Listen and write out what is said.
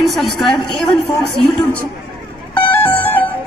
Subscribe A1 Folks YouTube channel.